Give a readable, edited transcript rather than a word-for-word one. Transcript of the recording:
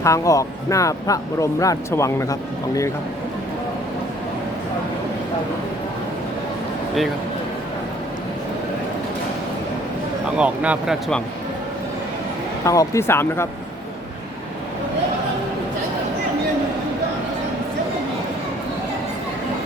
ทางออกหน้าพระบรมราชวังนะครับตรงนี้นะครับ นี่ครับ ทางออกหน้าพระราชวัง ทางออกที่ 3 นะครับ